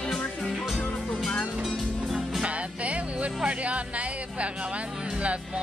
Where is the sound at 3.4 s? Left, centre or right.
Right.